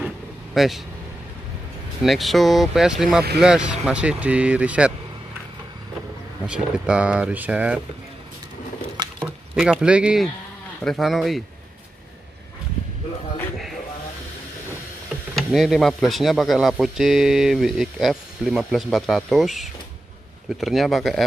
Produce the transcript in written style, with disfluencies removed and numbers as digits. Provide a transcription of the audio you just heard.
Wes. Nexo PS15 masih di reset. Masih kita reset. Ini kabel iki Revano i. Ini 15 nya pakai Lapoce WXF 15400. Twitternya pakai.